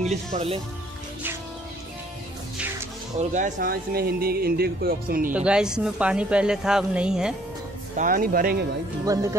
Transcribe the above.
English पढ़ ले। और गाइस हाँ, इसमें हिंदी का कोई ऑप्शन नहीं है। तो गाइस इसमें पानी पहले था, अब नहीं है। पानी भरेंगे भाई, बंद कर।